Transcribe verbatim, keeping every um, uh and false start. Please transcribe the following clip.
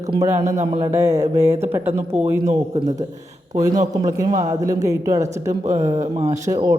നോക്കുമ്പോഴാണ് നമ്മളുടെ വേദ പെട്ടെന്ന് പോയി നോക്കുന്നത്. പോയി നോക്കുമ്പോഴേക്കും വാതിലും ഗേറ്റും അടച്ചിട്ടും മാഷ്.